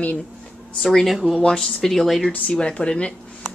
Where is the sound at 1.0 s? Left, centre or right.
Centre.